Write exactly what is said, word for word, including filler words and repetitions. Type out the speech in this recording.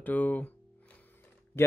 To get.